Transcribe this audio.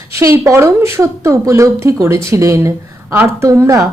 সেই পরম সত্য উপলব্ধি করেছিলেন। আর তোমরা